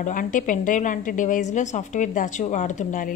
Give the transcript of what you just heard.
అంటే pen drive లాంటి డివైస్లో software దాచి వాడుతుండాలి.